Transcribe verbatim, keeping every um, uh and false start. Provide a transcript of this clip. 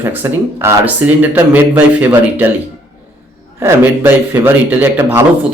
Manufacturing. আর সিলিন্ডারটা made by favour Italy. হ্যাঁ, made by favour Italy, একটা ভালো।